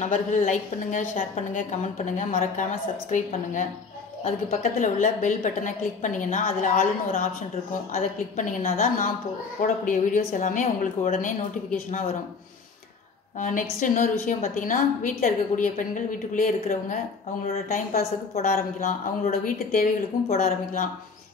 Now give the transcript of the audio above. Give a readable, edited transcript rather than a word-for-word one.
நபர்கள் லைக் பண்ணுங்கள், ஷேர் பண்ணுங்கள், கமெண்ட் பண்ணுங்கள், மறக்காமல் சப்ஸ்கிரைப் பண்ணுங்கள். அதுக்கு பக்கத்தில் உள்ள பெல் பட்டனை கிளிக் பண்ணிங்கன்னா அதில் ஆளுன்னு ஒரு ஆப்ஷன் இருக்கும். அதை கிளிக் பண்ணிங்கன்னா தான் நான் போடக்கூடிய வீடியோஸ் எல்லாமே உங்களுக்கு உடனே நோட்டிஃபிகேஷனாக வரும். நெக்ஸ்ட் இன்னொரு விஷயம் பார்த்திங்கன்னா, வீட்டில் இருக்கக்கூடிய பெண்கள், வீட்டுக்குள்ளேயே இருக்கிறவங்க அவங்களோட டைம் பாஸுக்கு போட ஆரம்பிக்கலாம். அவங்களோட வீட்டு தேவைகளுக்கும் போட ஆரம்பிக்கலாம்.